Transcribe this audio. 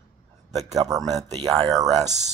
The government, the IRS.